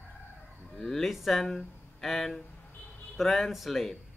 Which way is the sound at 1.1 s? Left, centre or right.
Centre.